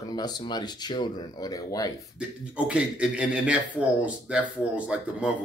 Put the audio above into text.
About somebody's children or their wife. Okay, and that falls like the mother.